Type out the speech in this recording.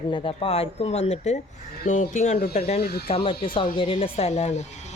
അപ്പോൾ ആർക്കും വന്നിട്ട് നോക്കി കണ്ടിട്ടാണ് എടുക്കാൻ പറ്റിയ സൗകര്യമുള്ള സ്ഥലമാണ്.